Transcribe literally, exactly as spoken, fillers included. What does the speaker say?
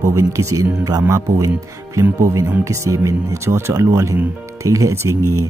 Powin ki chi in drama powin film powin hong ki simin hi cho cho alwal hing theile chingi.